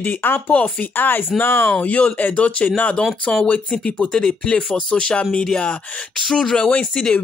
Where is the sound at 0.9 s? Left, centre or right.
Left.